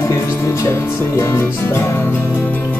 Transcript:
И встречаться я не стану.